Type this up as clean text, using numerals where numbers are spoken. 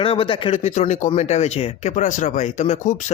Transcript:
ઘણા બધા ખેડૂત મિત્રોની કોમેન્ટ આવે છે કે પરાશરાભાઈ, તમે ખૂબ